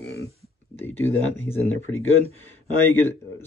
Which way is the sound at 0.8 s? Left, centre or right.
Centre.